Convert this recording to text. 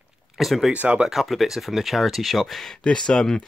It's from boot sale, but a couple of bits are from the charity shop. This